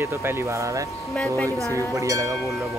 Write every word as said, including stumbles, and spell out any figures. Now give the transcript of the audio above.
ये तो पहली बार आ रहा है, तो इसे मैं पहली बार आ रहा हूँ। भी बढ़िया लगा, बोल रहा।